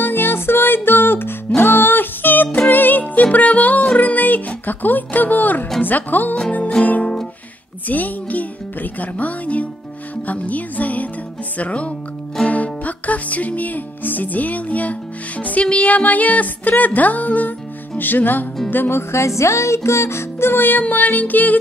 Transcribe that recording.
Свой долг, но хитрый и проворный какой-то вор законный деньги прикарманил, а мне за это срок. Пока в тюрьме сидел я, семья моя страдала, жена домохозяйка, двое маленьких.